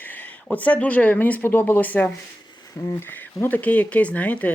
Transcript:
Оце дуже мені сподобалося. Воно таке якесь, знаєте,